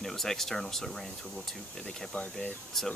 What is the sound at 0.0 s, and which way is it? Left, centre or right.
Speech, centre.